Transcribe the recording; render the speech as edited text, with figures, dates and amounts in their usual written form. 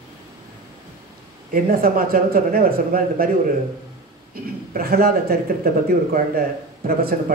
என்ன சமாச்சாரம்னு சொன்னோடனே அவர் சொன்னார், இந்த மாதிரி ஒரு பிரகலாத சரித்திரத்தை பற்றி ஒரு குழந்தை பிரவச்சனம்.